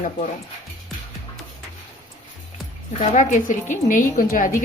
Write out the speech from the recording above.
போகிறோம். ரவா கேசரிக்கு நெய் கொஞ்சம் அதிக.